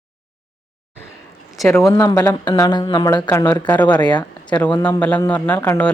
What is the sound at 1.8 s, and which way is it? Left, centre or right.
Speech, centre.